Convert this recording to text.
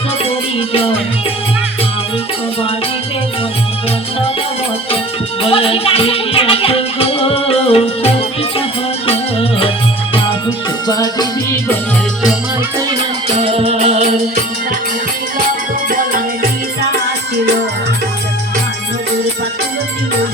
পরিজন বাড়িবে বছর বছর। বলে গো সখী সহচর, বাহু বাড়িবি বলে তোমার অন্তর। বলার ছিল। ছিল।